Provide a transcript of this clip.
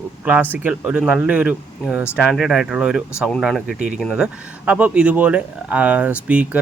Classical ഒരു നല്ലൊരു standard ആയിട്ടുള്ള ഒരു സൗണ്ടാണ് കിട്ടിയിരിക്കുന്നത്. അപ്പം ഇതുപോലെ സ്പീക്കർ.